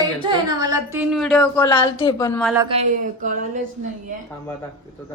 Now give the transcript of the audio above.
इथे आहे ना, मला तीन व्हिडिओ कॉल आलते, पण मला काही कळालेच नाहीये. थांबा, दाखवतो.